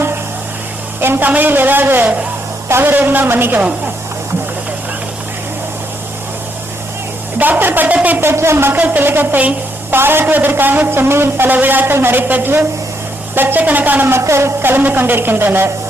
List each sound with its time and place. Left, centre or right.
1.0 s a sound: right
1.3 s speech: right
2.6 s a woman's voice: right
2.9 s speech: right
7.3 s a sound: right
8.2 s a man's voice: right
8.8 s a man's voice: right
14.1 s a sound: right
14.6 s a man's voice: right